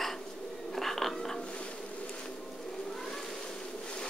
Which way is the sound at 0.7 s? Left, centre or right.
Centre.